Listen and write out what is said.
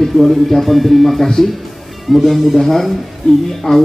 Kecuali ucapan terima kasih. Mudah-mudahan ini.